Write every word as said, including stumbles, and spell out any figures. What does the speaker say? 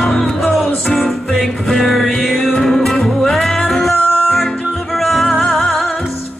Those who think they're you. And Lord, deliver us.